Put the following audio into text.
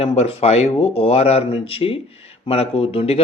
Number 5 ORR నుంచి మనకు దుండిగల్.